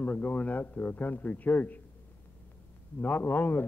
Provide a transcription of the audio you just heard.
Remember going out to a country church not long